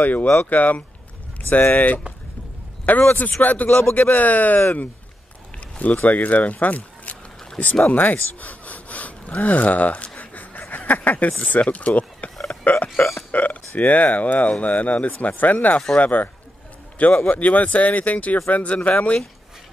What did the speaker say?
You're welcome. Say, everyone subscribe to Global Gibbon. Looks like he's having fun. You smell nice. Ah. This is so cool. Yeah, well, no, this is my friend now forever. Do you want to say anything to your friends and family?